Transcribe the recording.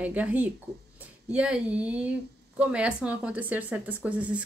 Mega rico. E aí começam a acontecer certas coisas.